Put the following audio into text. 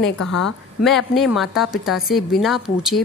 ने कहा, मैं अपने माता पिता से बिना पूछे।